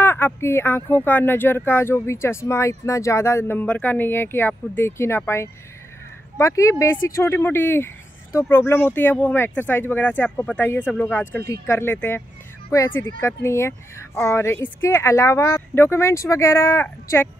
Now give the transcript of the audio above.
आपकी आँखों का, नज़र का जो भी चश्मा इतना ज़्यादा नंबर का नहीं है कि आप देख ही ना पाएँ। बाकी बेसिक छोटी मोटी तो प्रॉब्लम होती है, वो हम एक्सरसाइज वगैरह से आपको पता ही है, सब लोग आजकल ठीक कर लेते हैं, कोई ऐसी दिक्कत नहीं है। और इसके अलावा डॉक्यूमेंट्स वगैरह चेक।